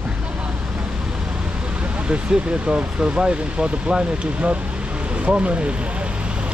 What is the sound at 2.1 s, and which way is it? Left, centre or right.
Speech, right.